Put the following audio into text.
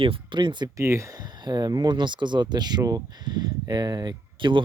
В принципі, можна сказати, що кілограм.